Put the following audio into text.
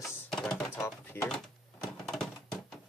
Back on top of here.